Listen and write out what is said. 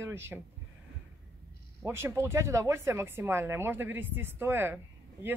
В общем, получать удовольствие максимальное. Можно грести стоя.